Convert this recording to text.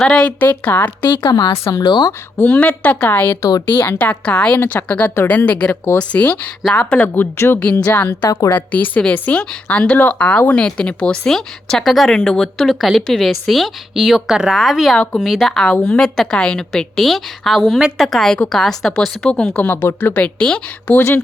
ఎవరైతే కార్తీక మాసంలో ఉమ్మెత్త కాయతోటి అంటే ఆ కాయను చక్కగా తొడెం దగ్గర కోసి లోపల గుజ్జు గింజ అంతా కూడా తీసివేసి అందులో ఆవు నేతిని పోసి చక్కగా 2 ఒత్తులు కలిపివేసి ఈ యొక్క రావి ఆకు మీద ఆ ఉమ్మెత్తకాయను పెట్టి ఆ ఉమ్మెత్తకాయకు కాస్త పసుపు కుంకుమ బొట్లు పెట్టి పూజించ.